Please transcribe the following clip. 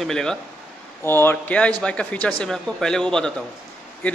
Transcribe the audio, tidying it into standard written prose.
मिलेगा। और क्या इस बाइक का फीचर्स है मैं आपको पहले वो बताता हूँ। ये।